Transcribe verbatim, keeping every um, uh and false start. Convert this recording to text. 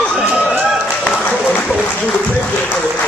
You supposed to do the paycheck.